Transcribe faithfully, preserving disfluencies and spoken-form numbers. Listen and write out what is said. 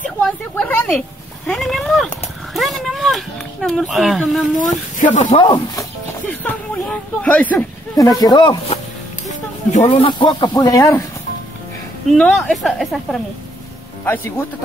Juan se fue René. René, mi amor. René, mi amor. Mi amorcito, mi amor. ¿Qué pasó? Se está muriendo. Ay, se, se me quedó. Se está muriendo. Yo solo una coca pude hallar. No, esa, esa es para mí. Ay, si gusta.